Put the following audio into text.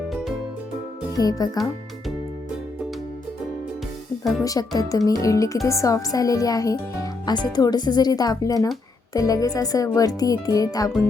हे बघा, बघू शकता तुम्ही इडली किती सॉफ्ट झालेली आहे. असं थोडंसं जरी दाबलं ना तर लगेच असं वरती येते दाबून.